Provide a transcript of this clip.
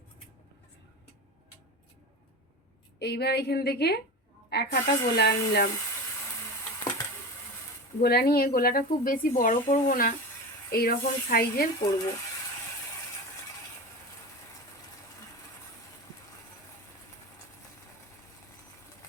এইবার এখান থেকে এক হাতা গোলা নিলাম। গোলা নিয়ে গোলাটা খুব বেশি বড় করব না, এই রকম সাইজের করব।